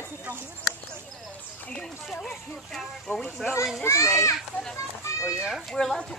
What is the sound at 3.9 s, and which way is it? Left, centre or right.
Speech, left.